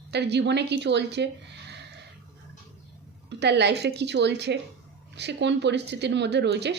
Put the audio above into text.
তার জীবনে কি চলছে, তার লাইফে কি চলছে, সে কোন পরিস্থিতির মধ্যে রয়েছে।